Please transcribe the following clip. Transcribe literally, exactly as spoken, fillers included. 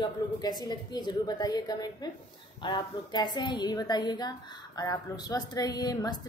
आप लोगों को कैसी लगती है ज़रूर बताइए कमेंट में, और आप लोग कैसे हैं ये भी बताइएगा। और आप लोग स्वस्थ रहिए, मस्त।